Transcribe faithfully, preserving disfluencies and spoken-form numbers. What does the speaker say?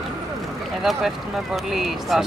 Εδώ πέφτουμε πολύ στο.